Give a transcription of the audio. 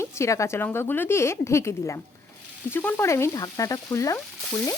চেরা কাঁচা লঙ্কাগুলো দিয়ে ঢেকে দিলাম। কিছুক্ষণ পরে আমি ঢাকনাটা খুললাম, খুললে।